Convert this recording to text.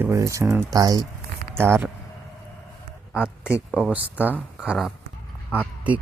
পারছে না, তাই তার আর্থিক অবস্থা খারাপ। আর্থিক।